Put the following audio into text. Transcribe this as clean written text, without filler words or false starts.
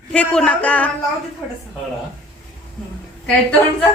फेकू नका. लावते थोडस. काय तोंड.